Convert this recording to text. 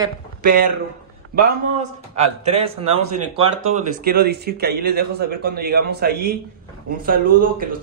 Perro. Vamos al 3, andamos en el cuarto. Les quiero decir que ahí les dejo saber cuando llegamos allí. Un saludo, que los